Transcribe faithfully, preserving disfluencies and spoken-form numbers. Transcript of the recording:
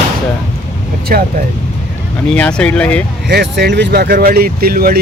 अच्छा. अच्छा आता है. आणि ह्या साईडला हे? हे सँडविच, भाकरवाडी, तिलवडी.